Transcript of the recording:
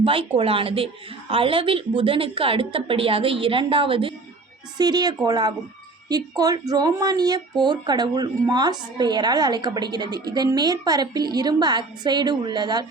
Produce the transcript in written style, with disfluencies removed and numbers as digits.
செவ்வாய்க் கோளானது அளவில் புதனுக்கு அடுத்தபடியாக இரண்டாவது சிறிய கோளாகும். இக்கோள் ரோமானிய போர்க் கடவுள் மார்ஸ் பெயரால் அழைக்கப்படுகிறது. இதன் மேற்பரப்பில் இரும்பு ஆக்சைடு உள்ளதால்.